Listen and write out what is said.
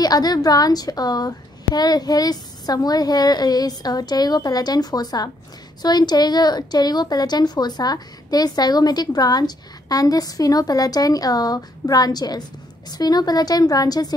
The other branch here is somewhere here is pterygopalatine fossa. So in pterygopalatine fossa there is zygomatic branch and the sphenopalatine branches. Sphenopalatine branches